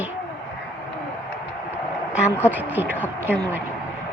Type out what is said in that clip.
ตามเขาติดๆครับจังหวะนี้